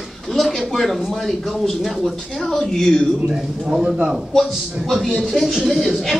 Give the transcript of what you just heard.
Look at where the money goes, and that will tell you All about. what the intention is.